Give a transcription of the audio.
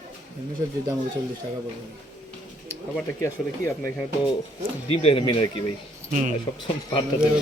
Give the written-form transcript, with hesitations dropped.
এমনি সবজির দাম হবে 40 টাকা পড়বে। খাবারটা কি আসলে কি আপনার এখানে তো ডিমটা এখানে মেন আর কি ভাই, আর সবসময় ভাতটা।